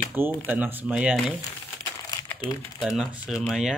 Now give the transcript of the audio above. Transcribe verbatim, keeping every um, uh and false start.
Iku tanah semaian ni. Tu tanah semaian.